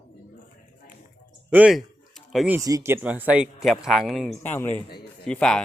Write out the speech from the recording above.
เฮ้ยข่อยมีสีเกตมาใส่แถบขางนึงงามเลย สีฟ้า